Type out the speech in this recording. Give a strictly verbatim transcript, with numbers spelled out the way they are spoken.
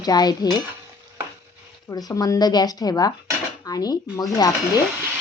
आहेत हे. थोडंसं मंद गॅस ठेवा आणि मग हे आपले.